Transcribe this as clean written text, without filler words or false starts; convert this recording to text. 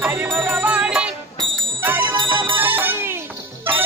அறிமுகமானி அறிமுகமானி.